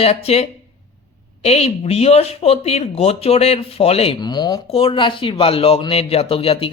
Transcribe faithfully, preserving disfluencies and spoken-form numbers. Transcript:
যাচ্ছে এই বৃহস্পতির গোচরের ফলে মকর রাশির বা লগ্নের জাতক জাতিকা।